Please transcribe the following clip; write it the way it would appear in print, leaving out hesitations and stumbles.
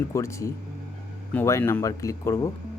করছি, mobile number click করব।